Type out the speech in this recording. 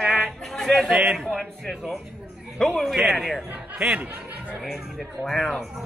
At Sizzle. Candy. We call him Sizzle. Who are we at here? Candy. Candy the Clown.